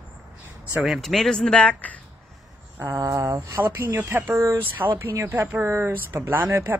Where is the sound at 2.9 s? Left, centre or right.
Right.